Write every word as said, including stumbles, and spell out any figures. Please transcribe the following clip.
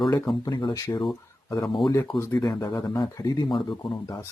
ಒಳ್ಳೆ ಕಂಪನಿಗಳ ಷೇರು ಅದರ ಮೌಲ್ಯ ಕುಸಿದಿದೆ ಅಂದಾಗ ಅದನ್ನ ಖರೀದಿ ಮಾಡಬೇಕು ಅನ್ನೋ ಒಂದು ಆಸೆ.